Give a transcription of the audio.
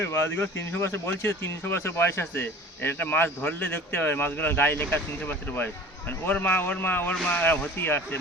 মাছগুলো 300 বছর বলছি, 300 বছর বয়স আছে। এটা মাছ ধরলে দেখতে হবে, মাছগুলোর গায়ে লেখা 300 বছর বয়স। মানে ওর মা, ওর মা, ওর মা হতেই আসছে।